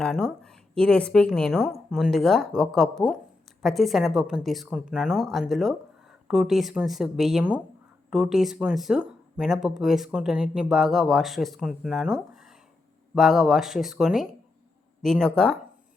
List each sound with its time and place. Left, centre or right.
0.0 s speech: centre